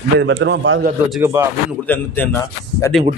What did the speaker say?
இதை பத்திரமா பாதுகாத்து வச்சுக்கப்பா அப்படின்னு கொடுத்தா என்ன யார்ட்டையும் கொடுத்து.